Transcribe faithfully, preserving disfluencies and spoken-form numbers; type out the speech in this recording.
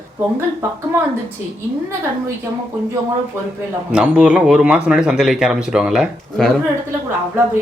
பொங்கல் பக்கமா வந்துருச்சு, இன்னும் கண் முழிக்காம கொஞ்சம் கூட பொறுப்பே இல்லாம. நம்ம ஊர்லாம் ஒரு மாதம் முன்னாடி சந்தையில் விற்க ஆரம்பிச்சிடுவாங்கல்ல. ஒரு இடத்துல கூட அவ்வளோ பெரிய.